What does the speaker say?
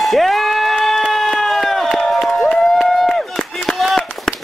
Yeah! Those people up!